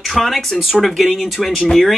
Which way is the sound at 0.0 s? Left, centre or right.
Centre.